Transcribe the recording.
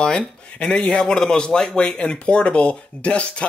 And then you have one of the most lightweight and portable desktop.